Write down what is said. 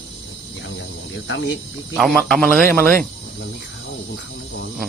ยังเดี๋ยวตามอีก เอามาเลยเอามาเลย มันไม่เข้าคุณเข้ามาก่อน